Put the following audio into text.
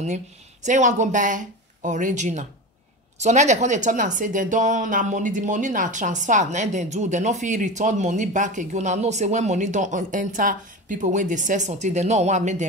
Say he wan go buy original. So now dem come dey tell am say dem don, na money, the money na transfer na dem do, dem no fit return money back again. Una know say when money don enter people wey dey sell something, dem no want make dem.